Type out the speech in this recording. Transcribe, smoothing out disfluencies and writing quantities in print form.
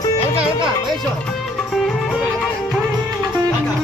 ಎಳ್ಕ, ಎಳ್ಕ, Mahesh.